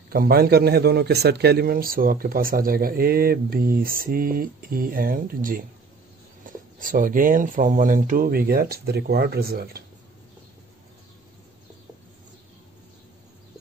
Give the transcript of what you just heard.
Combine करने हैं दोनों के सेट के एलिमेंट्स, सो आपके पास आ जाएगा A B C E and G. So again from 1 and 2 we get the required result.